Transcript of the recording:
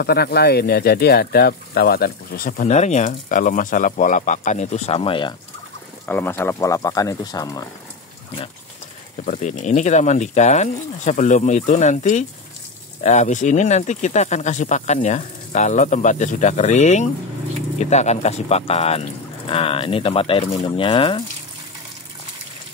Peternak lain ya. Jadi ada perawatan khusus. Sebenarnya kalau masalah pola pakan itu sama ya. Kalau masalah pola pakan itu sama. Nah, seperti ini. Ini kita mandikan. Sebelum itu nanti habis ini nanti kita akan kasih pakan ya. Kalau tempatnya sudah kering, kita akan kasih pakan. Nah, ini tempat air minumnya.